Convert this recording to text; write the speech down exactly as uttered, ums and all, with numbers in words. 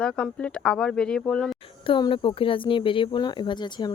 Complete, আবার বেরিয়ে পড়লাম। তো আমরা পক্ষীরাজ নিয়ে বেরিয়ে পড়লাম। এবার যাচ্ছি আমরা।